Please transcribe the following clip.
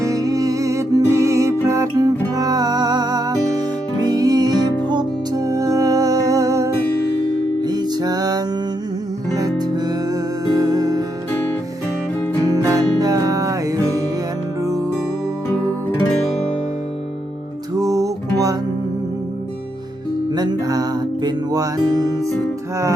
ตมีพลัดพรากมีพบเจอ ให้ฉัน และเธอ นั้นได้เรียนรู้ ทุกวัน นั้นอาจเป็นวันสุดท้